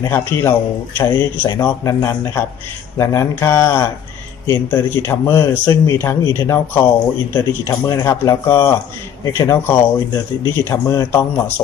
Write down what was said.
นะครับที่เราใช้สายนอกนั้นๆนะครับ ดังนั้นค่า interdigit timer ซึ่งมีทั้ง internal call interdigit timer นะครับ แล้วก็ external call interdigit timer ต้องเหมาะสม